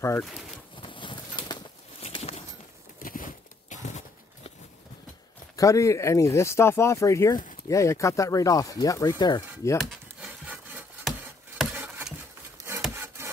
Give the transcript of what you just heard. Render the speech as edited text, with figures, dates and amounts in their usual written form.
Part. Cut any of this stuff off right here? Yeah, cut that right off. Yeah, right there. Yeah.